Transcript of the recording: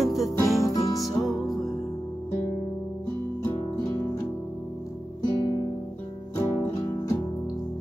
To think things over.